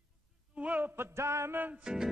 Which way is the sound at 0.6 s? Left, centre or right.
Right.